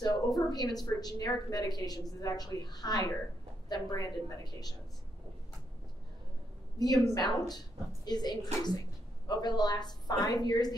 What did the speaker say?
So overpayments for generic medications is actually higher than branded medications. The amount is increasing. Over the last 5 years, the